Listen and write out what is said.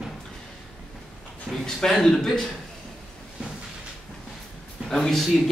We expand it a bit, and we see